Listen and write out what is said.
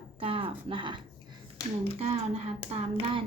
9 นะคะ 19 นะคะ ตามได้